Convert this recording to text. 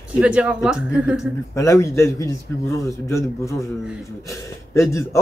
Il va dire au revoir. Les petites bulles, les petites bulles. Enfin, là, oui, là, du coup, ils disent plus bonjour, je suis John ou bonjour, je. Là, ils disent au